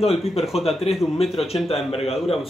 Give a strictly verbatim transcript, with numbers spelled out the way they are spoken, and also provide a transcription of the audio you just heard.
El Piper J tres de un metro ochenta de envergadura, un